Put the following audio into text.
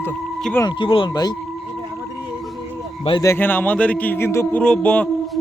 কি বলেন, কি বলেন ভাই? ভাই দেখেন আমাদের কি কিন্তু পুরো।